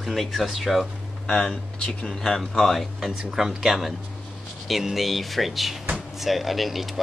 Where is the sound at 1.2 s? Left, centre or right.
Centre.